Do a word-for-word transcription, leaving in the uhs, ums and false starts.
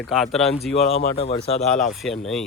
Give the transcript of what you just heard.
કાતરાને જીવાડવા માટે વરસાદ હાલ આવશે નહીં.